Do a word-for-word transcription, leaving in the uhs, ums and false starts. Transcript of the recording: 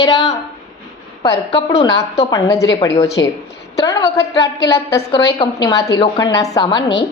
ચહેરા પર કપડું નાખતો પણ નજરે પડ્યો છે. ત્રણ વખત ત્રાટકેલા તસ્કરોએ કંપનીમાંથી લોખંડના સામાનની.